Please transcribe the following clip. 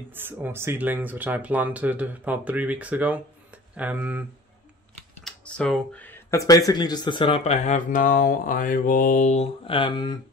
Or seedlings which I planted about 3 weeks ago. So that's basically just the setup I have now. I will